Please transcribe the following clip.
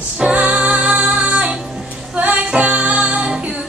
Shine, but God who